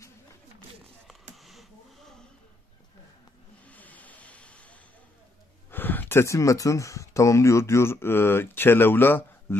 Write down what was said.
Tetimmetun tamamlıyor diyor. Kelevla.